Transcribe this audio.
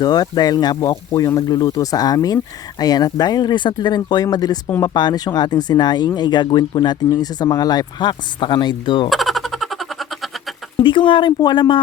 At dahil nga po ako po yung nagluluto sa amin. Ayan, at dahil recently rin po ay madalas pong mapanis yung ating sinaing, ay gagawin po natin yung isa sa mga life hacks takanay do. Hindi ko nga rin po alam, mga